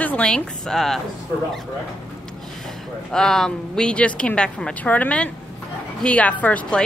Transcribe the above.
This is Lynx. This is for Ralph, correct? We just came back from a tournament. He got first place.